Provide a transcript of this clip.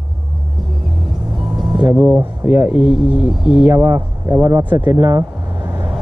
Nebo Jawa 21.